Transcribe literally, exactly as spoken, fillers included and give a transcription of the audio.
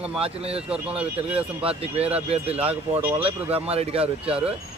మాచర్ల నియోజకవర్గంలో తెలుగుదేశం పార్టీకి వేరే అభ్యర్థి లేకపోవడం వల్ల ఇప్పుడు బ్రహ్మారెడ్డి గారు వచ్చారు.